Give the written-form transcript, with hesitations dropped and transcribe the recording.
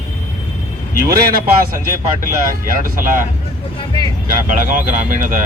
ಇವರೇನಪ್ಪ ಸಂಜಯ್ ಪಾಟೀಲ ಎರಡು ಸಲ ಬೆಳಗಾವಿ ಗ್ರಾಮೀಣದ.